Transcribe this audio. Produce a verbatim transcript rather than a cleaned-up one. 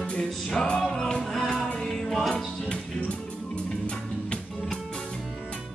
It's all on how he wants to do.